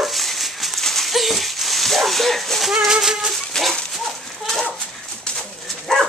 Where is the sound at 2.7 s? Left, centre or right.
Centre.